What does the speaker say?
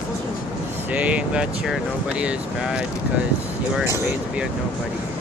Saying that you're a nobody is bad because you weren't made to be a nobody.